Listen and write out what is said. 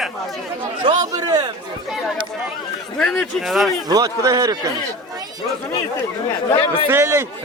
Що беремо? Ви не фіксуєте. Володь, куди гирю кинеш? Василій!